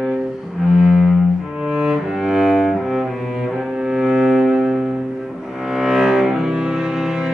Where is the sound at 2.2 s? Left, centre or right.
Centre.